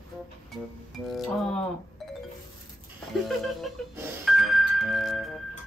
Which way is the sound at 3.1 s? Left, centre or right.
Centre.